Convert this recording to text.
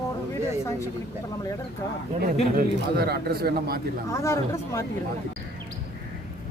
ஒரு வீடு சாங்ஷன் பண்ணி கொடுத்துடலாம்ல, இடம் இருக்கா? ஆதார் அட்ரஸ் வேணால் மாற்றிடலாம். ஆதார் அட்ரஸ் மாற்றிடுங்க.